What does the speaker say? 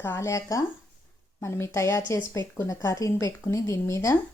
కాలాక మనం ఈ తయారు చేసి పెట్టుకున్న కర్రీని పెట్టుకుని దీని మీద.